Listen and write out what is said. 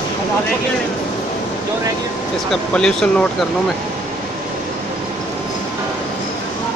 इसका pollution note कर लूँ मैं।